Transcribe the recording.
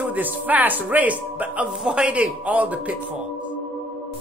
This fast race, but avoiding all the pitfalls.